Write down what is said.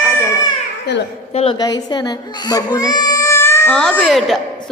ચલો ચલો ચલો ગાઈસ, છે ને બબુને, હા બેટા.